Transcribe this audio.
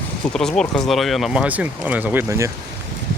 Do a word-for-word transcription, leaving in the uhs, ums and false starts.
Тут розборка здоровенна, магазин, воно видно, ні.